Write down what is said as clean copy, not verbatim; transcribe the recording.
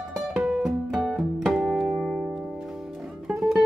(no speech)